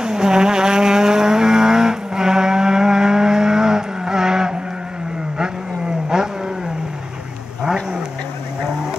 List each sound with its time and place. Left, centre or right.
0.0 s vehicle: right
6.0 s vehicle: right